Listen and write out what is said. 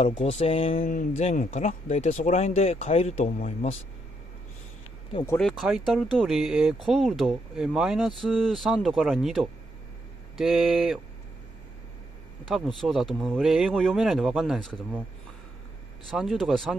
5000円前後かな。大体そこら辺で買えると思います。でもこれ書いてある通り、cold、マイナス3度から2度。で、多分そうだと思う。俺英語読めないんで分かんないんですけども、30度から